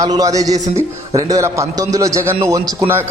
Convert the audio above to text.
అదే చేసింది. 2019లో జగన్ను వంచుకున్న.